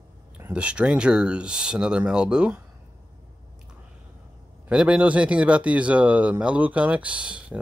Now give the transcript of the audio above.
The Strangers, another Malibu. If anybody knows anything about these Malibu comics,